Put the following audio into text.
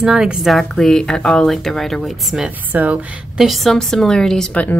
Not exactly at all like the Rider-Waite-Smith, so there's some similarities, but